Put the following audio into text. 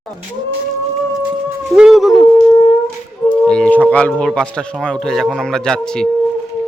এই সকাল ভোর 5টার সময় উঠে যখন আমরা যাচ্ছি।